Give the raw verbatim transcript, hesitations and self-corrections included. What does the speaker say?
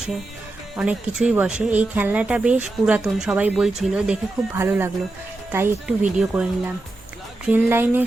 অনেক কিছুই বসে। এই খেলনাটা বেশ পুরাতন, সবাই বলছিল, দেখে খুব ভালো লাগলো, তাই একটু ভিডিও করে নিলাম। ট্রেন লাইনের।